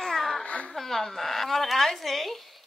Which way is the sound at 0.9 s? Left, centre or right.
Centre.